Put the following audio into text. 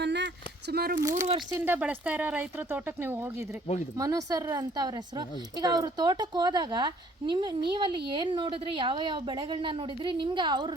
ಸುಮಾರು 3 ವರ್ಷದಿಂದ ಬಳಸ್ತಾ ಇರೋ ರೈತರ ತೋಟಕ್ಕೆ ನೀವು ಹೋಗಿದ್ರಿ. ಹೋಗಿದ್ವಿ. ಮನು ಸರ್ ಅಂತ ಅವ್ರ ಹೆಸರು. ಈಗ ಅವ್ರ ತೋಟಕ್ಕೆ ಹೋದಾಗ ನೀವಲ್ಲಿ ಏನ್ ನೋಡಿದ್ರಿ, ಯಾವ ಯಾವ ಬೆಳೆಗಳನ್ನ ನೋಡಿದ್ರಿ, ನಿಮ್ಗೆ ಅವ್ರ